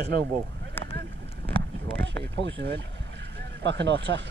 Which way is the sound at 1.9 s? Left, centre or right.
Right.